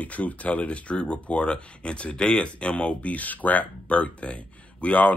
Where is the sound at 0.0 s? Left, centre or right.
Left.